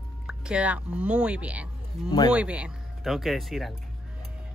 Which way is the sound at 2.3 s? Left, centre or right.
Centre.